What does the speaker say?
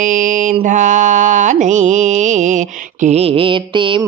கீர்த்தி.